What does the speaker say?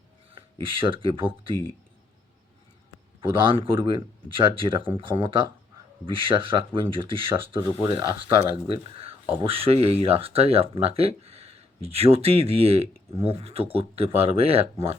ঈশ্বরকে ভক্তি প্রদান করবেন, যার যেরকম ক্ষমতা, বিশ্বাস রাখবেন, জ্যোতিষশাস্ত্রের উপরে আস্থা রাখবেন। অবশ্যই এই রাস্তায় আপনাকে জ্যোতি দিয়ে মুক্ত করতে পারবে একমাত্র।